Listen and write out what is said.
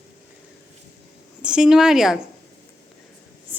Seni var ya.